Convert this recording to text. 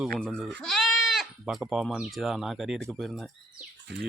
கொண்டு வந்தது. பார்க்க பாவமாக இருந்துச்சுதா, நான் கறி எடுக்க போயிருந்தேன்.